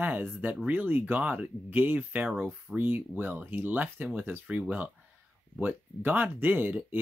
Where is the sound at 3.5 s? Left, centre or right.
Right.